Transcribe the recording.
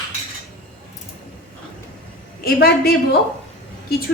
এবার দেব কিছু।